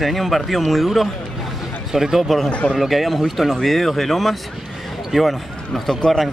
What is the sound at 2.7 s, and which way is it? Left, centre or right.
Speech, centre.